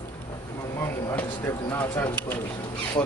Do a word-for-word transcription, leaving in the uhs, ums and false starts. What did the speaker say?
My mama, I just stepped in all types of puddles. Fuck.